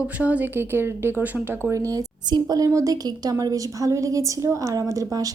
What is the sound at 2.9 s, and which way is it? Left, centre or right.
A woman's voice, right.